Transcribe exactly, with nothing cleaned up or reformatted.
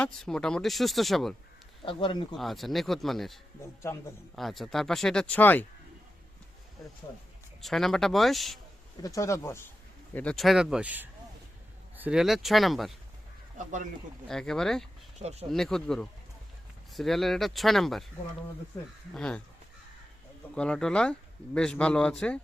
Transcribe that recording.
মোটামুটি সুস্থ সবল। একবারে নিখুঁত। আচ্ছা, নিখুঁত মানের। দেখেন, চাম দেখেন। আচ্ছা, তার পাশে এটা ছয়। এটা ছয়। ছয় নাম্বারটা বয়স? এটা ছয় দাঁত বয়স। এটা ছয় দাঁত বয়স, সিরিয়ালের ছয় নাম্বার। একবারে নিখুঁত গরু। একেবারে সর, সর। নিখুঁত গরু, সিরিয়ালের এটা ছয় নাম্বার। গলা টলা দেখছেন? হ্যাঁ, গলা টলা বেশ ভালো আছে।